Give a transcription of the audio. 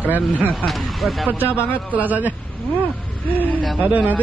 Keren. Pecah banget rasanya. Aduh, nanti.